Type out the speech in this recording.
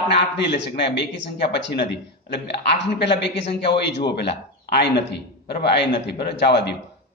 આપણે 8 નહીં લઈ શકીએ, બેકી સંખ્યા પછી નથી. એટલે 8ની પહેલા બેકી સંખ્યા હોય એ જુઓ પહેલા. આય નથી, બરાબર? આય નથી, બરાબર? જવા દો.